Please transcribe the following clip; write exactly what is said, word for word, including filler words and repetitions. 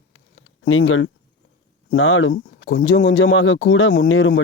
நீங்கள் நாளும் கொஞ்சம் கொஞ்சமாக கூட முன்னேறும்படி.